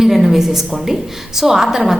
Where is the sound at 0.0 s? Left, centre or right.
Centre.